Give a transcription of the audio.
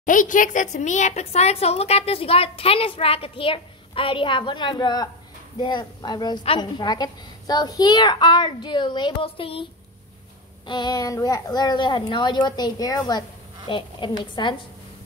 Hey chicks, it's me, Epic Sonic. So look at this, we got a tennis racket here. I already have one, my bro's tennis racket. So here are the labels thingy. And we literally had no idea what they do, but it makes sense.